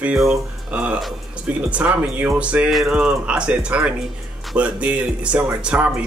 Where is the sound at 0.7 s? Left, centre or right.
Centre.